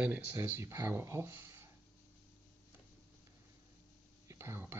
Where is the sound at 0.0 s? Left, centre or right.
Right.